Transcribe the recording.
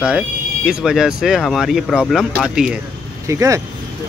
है, इस वजह से हमारी ये प्रॉब्लम आती है, ठीक है।